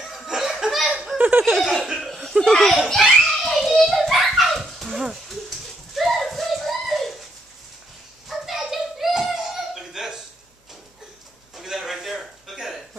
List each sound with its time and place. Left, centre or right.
0.0 s laughter: centre
1.1 s laughter: right
1.6 s laughter: centre
1.9 s laughter: centre
2.4 s a child's voice: centre
2.9 s children playing: centre
4.1 s a sound: centre
8.3 s a sound: centre
11.5 s a sound: centre